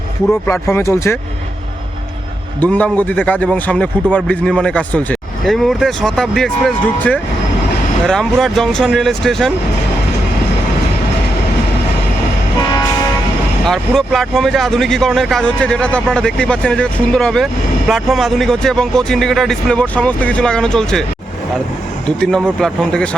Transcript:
পুরো প্ল্যাটফর্মে চলছে দুমদাম গতিতে কাজ এবং সামনে foot over bridge নির্মাণের কাজ চলছে। এই মুহূর্তে শতাব্দী এক্সপ্রেস ঢুকছে রামপুরহাট junction rail station. আর পুরো প্ল্যাটফর্মে যে আধুনিকীকরণের কাজ হচ্ছে, যেটা তো আপনারা দেখতেই পাচ্ছেন যে সুন্দরভাবে প্ল্যাটফর্ম আধুনিক হচ্ছে এবং coach indicator, display board সমস্ত কিছু লাগানো চলছে। আর 2-3 নম্বর প্ল্যাটফর্ম থেকে।